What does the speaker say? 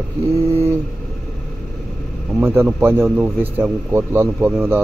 Aqui. Vamos entrar no painel novo, ver se tem algum corte lá no problema da